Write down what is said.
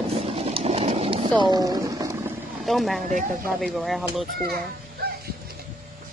So don't mind that because my baby ran her little toy.